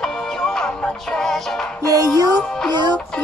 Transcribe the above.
Yeah, you, you.